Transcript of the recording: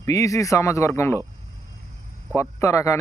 BC సామాజిక వర్గంలో కొత్త రకాన్ని.